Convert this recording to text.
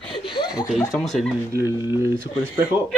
Ok, estamos en el super espejo.